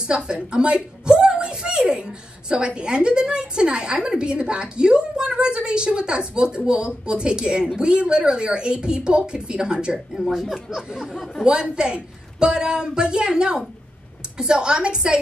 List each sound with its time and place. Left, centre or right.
0.0 s a woman's voice: right
10.1 s a sound: centre
11.7 s a woman's voice: right